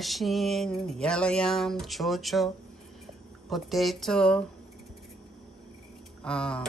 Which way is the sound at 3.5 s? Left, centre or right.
Centre.